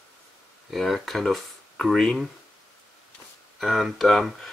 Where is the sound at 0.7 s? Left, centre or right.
Centre.